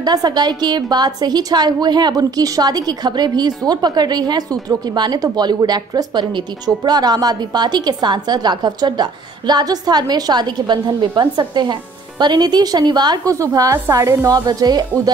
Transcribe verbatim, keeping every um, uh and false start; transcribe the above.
चड्ढा सगाई के बाद से ही छाए हुए हैं। अब उनकी शादी की खबरें भी जोर पकड़ रही हैं। सूत्रों की माने तो बॉलीवुड एक्ट्रेस परिणीति चोपड़ा और आम आदमी पार्टी के सांसद राघव चड्ढा राजस्थान में शादी के बंधन में बंध सकते हैं। परिणीति शनिवार को सुबह साढ़े नौ बजे उदय।